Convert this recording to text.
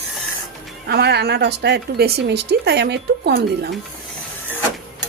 আমার আনারসটা একটু বেশি মিষ্টি, তাই আমি একটু কম দিলাম।